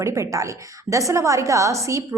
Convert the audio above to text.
పెట్టాలి. దశల వారీగా సీప్.